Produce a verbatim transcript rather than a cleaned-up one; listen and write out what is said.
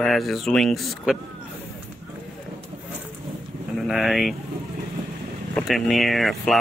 Has his wings clipped, and then I put him near a flower.